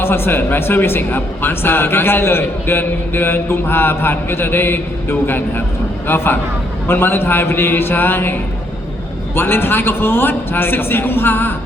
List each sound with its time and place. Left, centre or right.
0.0 s a man's voice: left